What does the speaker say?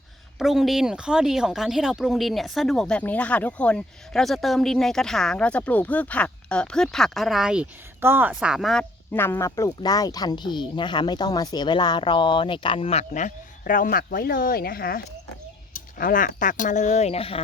ปรุงดินข้อดีของการที่เราปรุงดินเนี่ยสะดวกแบบนี้แหละค่ะทุกคนเราจะเติมดินในกระถาง เราจะปลูกพืชผักอะไร ก็สามารถนำมาปลูกได้ทันทีนะคะ ไม่ต้องมาเสียเวลารอในการหมักนะ เราหมักไว้เลยนะคะ เอาละตักมาเลยนะคะ